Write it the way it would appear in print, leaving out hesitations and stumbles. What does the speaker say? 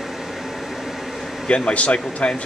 Again, my cycle times